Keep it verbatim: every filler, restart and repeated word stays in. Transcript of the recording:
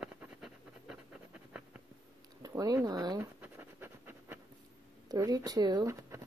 twenty-nine, thirty-two.